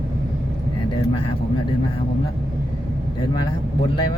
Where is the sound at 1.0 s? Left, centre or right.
Left.